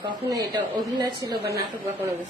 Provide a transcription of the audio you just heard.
কখনো এটা অভিনয় ছিল বা নাটক বা কোনো কিছু।